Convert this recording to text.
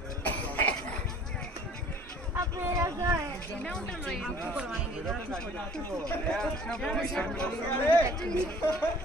अब मेरा कहाँ है?